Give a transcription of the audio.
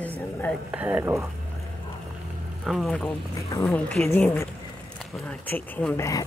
This is a mud puddle. I'm gonna get in it when I take him back.